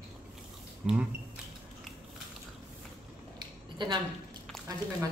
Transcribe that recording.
베트남 아침에.